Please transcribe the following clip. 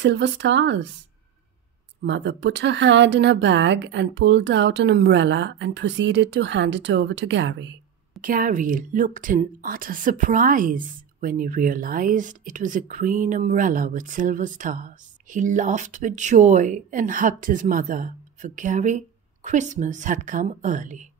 Silver stars. Mother put her hand in her bag and pulled out an umbrella and proceeded to hand it over to Gary. Gary looked in utter surprise when he realized it was a green umbrella with silver stars. He laughed with joy and hugged his mother. For Gary, Christmas had come early.